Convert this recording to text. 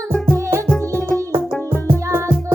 তেজিয়া।